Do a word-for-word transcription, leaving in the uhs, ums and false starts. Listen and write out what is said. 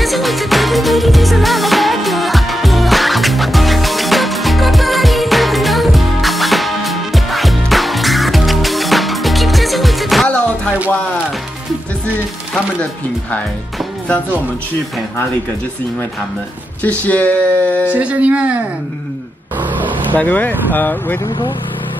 Hello，台湾，这是他们的品牌。上次我们去 Penhaligon 就是因为他们，谢谢，谢谢你们。 By the way, uh, where do we go?